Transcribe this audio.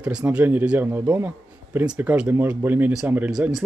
Электроснабжение резервного дома. В принципе, каждый может более-менее сам реализовать.